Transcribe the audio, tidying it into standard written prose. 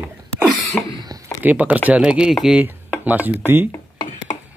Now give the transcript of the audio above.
Iki pekerjaane iki Mas Yudi.